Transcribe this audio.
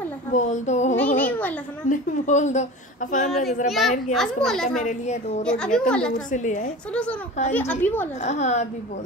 बोल दो। नहीं बोला था ना। नहीं बोल दो। अफान राजा जरा बाहर गया, उसको मैंने कहा मेरे लिए दो रोटियां तंदूर से ले आए। सुनो सुनो, अभी बोला था। हाँ अभी बोल।